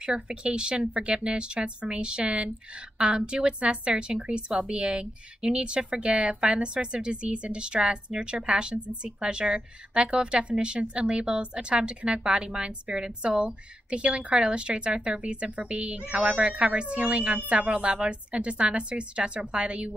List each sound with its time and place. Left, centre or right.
0.0 s a woman's voice: centre